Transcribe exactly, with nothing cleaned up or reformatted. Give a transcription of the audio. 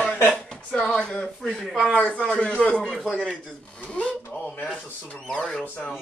Sound like a freaking. Sound like, sound like a U S B plug in it just. No man, that's a Super Mario sound.